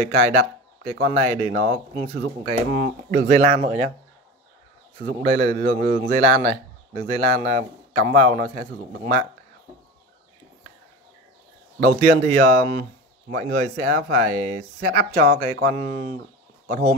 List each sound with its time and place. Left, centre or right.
0.0 s speech: right
5.2 s speech: right
11.8 s speech: right